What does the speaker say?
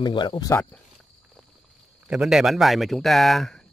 Mình gọi là úp sọt. Cái vấn đề bán vải mà chúng ta.